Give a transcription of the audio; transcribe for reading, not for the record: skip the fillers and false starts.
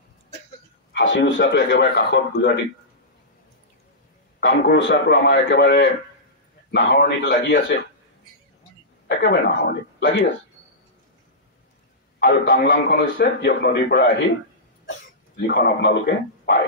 হাচিৰুচাটো একেবাৰে কাষত গুজৰাটীত, কামকৰুচাটো আমাৰ একেবাৰে নাহৰণিত লাগি আছে, একেবাৰে নাহৰণিত লাগি আছে। আৰু টাংলাংখন হৈছে টিয়ক নদীৰ পৰা আহি যিখন আপোনালোকে পায়।